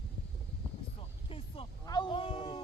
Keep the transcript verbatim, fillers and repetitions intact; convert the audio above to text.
있어, 있어. 아우.